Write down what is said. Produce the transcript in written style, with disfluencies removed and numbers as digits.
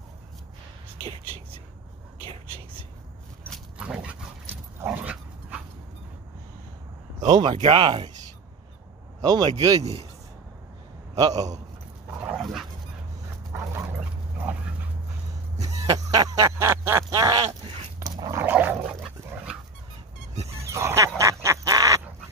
Get her, Jinxie. Get her, Jinxie. Oh my gosh. Oh my goodness. Uh-oh.